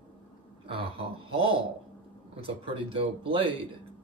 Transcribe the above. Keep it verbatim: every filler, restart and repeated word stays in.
Uh-huh. That's a pretty dope blade.